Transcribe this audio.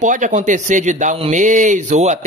Pode acontecer de dar um mês ou até